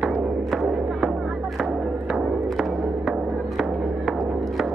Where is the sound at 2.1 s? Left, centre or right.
Centre.